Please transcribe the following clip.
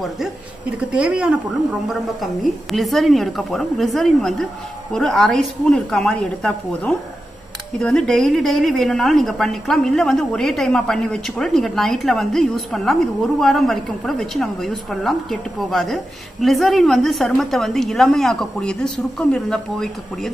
போகிறது. இதுக்கு தேவையான பொருளும் ரொம்ப ரொம்ப கம்மி. கிளிசரின் எடுக்க போகிறோம். கிளிசரின் வந்து ஒரு அரை ஸ்பூன் இருக்க மாதிரி எடுத்தால் போதும். இது வந்து டெய்லி டெய்லி வேணும்னாலும் நீங்கள் பண்ணிக்கலாம். இல்லை வந்து ஒரே டைமாக பண்ணி வச்சு கூட நீங்கள் நைட்டில் வந்து யூஸ் பண்ணலாம். இது ஒரு வாரம் வரைக்கும் கூட வச்சு நம்ம யூஸ் பண்ணலாம், கெட்டு போகாது. கிளிசரின் வந்து சருமத்தை வந்து இளமையாக்கக்கூடியது, சுருக்கம் இருந்தால் போவைக்கக்கூடியது.